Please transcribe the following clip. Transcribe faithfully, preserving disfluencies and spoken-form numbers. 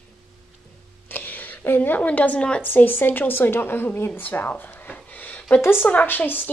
And that one does not say Central, so I don't know who made this valve. But this one actually